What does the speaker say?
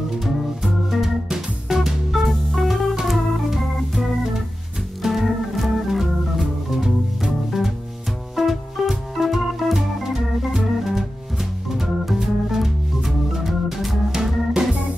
(no speech)